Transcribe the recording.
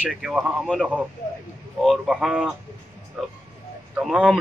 है कि वहाँ अमन हो और वहाँ तमाम।